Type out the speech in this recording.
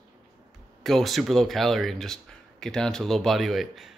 Go super low calorie and just get down to low body weight.